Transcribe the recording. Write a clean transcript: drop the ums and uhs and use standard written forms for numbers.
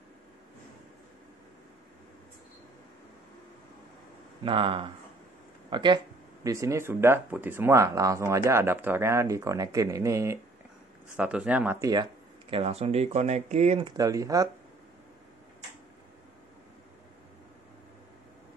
Nah, oke, di sini sudah putih semua. Langsung aja adaptornya dikonekin. Ini statusnya mati ya. Oke, langsung dikonekin, kita lihat.